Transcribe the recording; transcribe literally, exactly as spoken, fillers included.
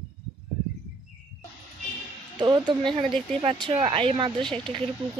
তো তোমরা এখানে দেখতেই পাচ্ছ এই মাদ্রাসা একটা করে পুকুর।